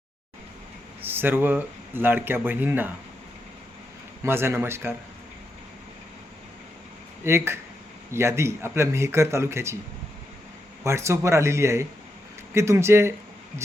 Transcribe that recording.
सर्व लाडक्या बहिणींना माझा नमस्कार. एक यादी आपल्या मेहकर तालुक्याची व्हॉट्सअपवर आलेली आहे की तुमचे.